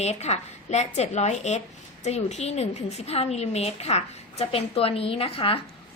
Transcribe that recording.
ตรค่ะ และ 700S จะอยู่ที่ 1-15 มิลลิเมตรค่ะ จะเป็นตัวนี้นะคะ